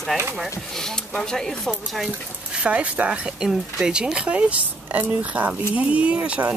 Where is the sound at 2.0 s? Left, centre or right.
Centre.